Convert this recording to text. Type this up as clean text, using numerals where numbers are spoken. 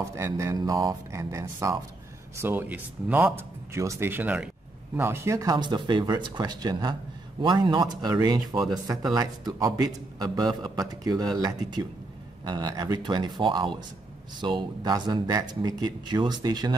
And then north and then south. So it's not geostationary. Now here comes the favorite question, huh? Why not arrange for the satellites to orbit above a particular latitude every 24 hours? So doesn't that make it geostationary?